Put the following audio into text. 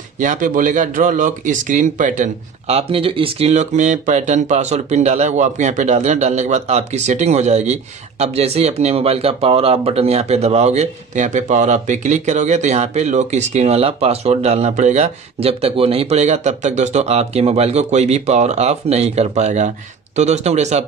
यहाँ पे बोलेगा draw lock screen pattern. आपने जो स्क्रीन लॉक में pattern password pin डाला है वो आपको यहाँ पे डाल देना। डालने के बाद आपकी सेटिंग हो जाएगी। अब जैसे ही अपने मोबाइल का power of button यहाँ पे दबाओगे तो यहाँ पे पावर ऑफ पे क्लिक करोगे तो यहाँ पे लॉक स्क्रीन वाला पासवर्ड डालना पड़ेगा। जब तक वो नहीं पड़ेगा तब तक दोस्तों आपके मोबाइल को कोई भी पावर ऑफ नहीं कर पाएगा। तो दोस्तों।